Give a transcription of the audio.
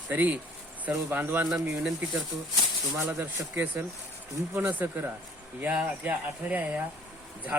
तरी सर्व बांधवांना मी विनंती करतो, तुम्हाला जर शक्य असेल तुम्ही पण असं करा. या ज्या आठवड्या या झाड.